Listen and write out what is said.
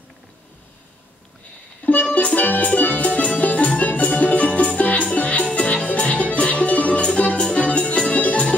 (no speech)